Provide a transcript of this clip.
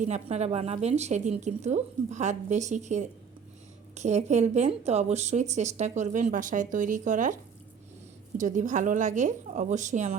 আপনারা বানাবেন সেদিন কিন্তু ভাত বেশি খেয়ে ফেলবেন। তো অবশ্যই চেষ্টা করবেন বাসায় তৈরি করার। যদি ভালো লাগে অবশ্যই আমার।